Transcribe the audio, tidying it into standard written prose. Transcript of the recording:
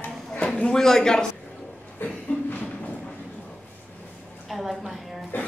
And we like got a. I like my hair.